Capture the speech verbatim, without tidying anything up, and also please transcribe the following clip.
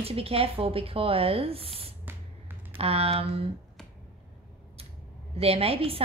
To be careful because um, there may be some.